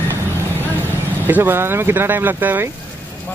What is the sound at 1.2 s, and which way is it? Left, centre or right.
Speech, right.